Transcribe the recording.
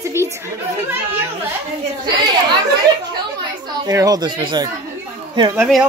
Jay, I'm gonna kill myself. Here, hold this for a sec. Here, let me help.